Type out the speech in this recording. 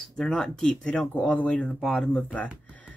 They're not deep. They don't go all the way to the bottom of the